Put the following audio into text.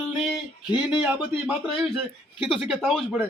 ની ઘીની આ બધી માત્રા એવી છે, ઘી તો શીખે તાવું જ પડે.